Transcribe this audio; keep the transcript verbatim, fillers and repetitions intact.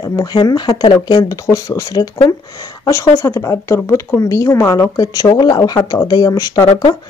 مهم حتى لو كانت بتخص أسرتكم. أشخاص هتبقى بتربطكم بيهم علاقة شغل أو حتى قضية مشتركة.